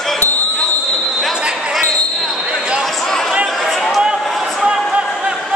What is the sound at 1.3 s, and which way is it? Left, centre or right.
Basketball bounce, centre.